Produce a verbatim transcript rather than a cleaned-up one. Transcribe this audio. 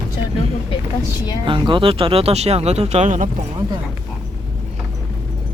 Cho đứa có vẻ ta xia. À, có tôi cho đứa tao xia, có tôi cho nó bỏng nó thế.